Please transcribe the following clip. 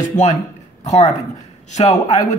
One carbon. So I would